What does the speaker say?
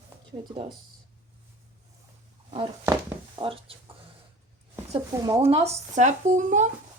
Чи Adidas? Arctic. Це Puma у нас, це Puma.